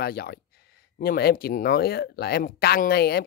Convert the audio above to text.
Giỏi. Nhưng mà em chỉ nói là em càng ngày em.